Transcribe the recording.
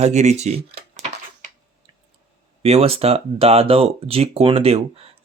जहागिरीची व्यवस्था दादोजी कोंडदेव.